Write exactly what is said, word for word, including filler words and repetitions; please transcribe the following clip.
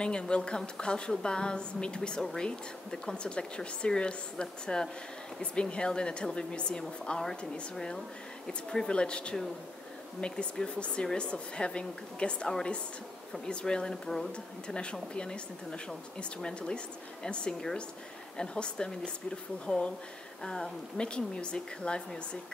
And welcome to Cultural Buzz Meet with Orit, the concert lecture series that uh, is being held in the Tel Aviv Museum of Art in Israel. It's a privilege to make this beautiful series of having guest artists from Israel and abroad, international pianists, international instrumentalists and singers, and host them in this beautiful hall, um, making music, live music.